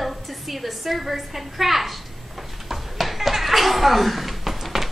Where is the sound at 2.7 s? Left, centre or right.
Centre.